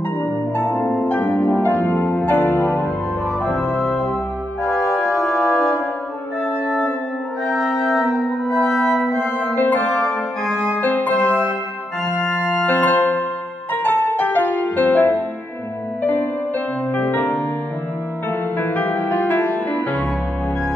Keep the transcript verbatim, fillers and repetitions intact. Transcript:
(no speech)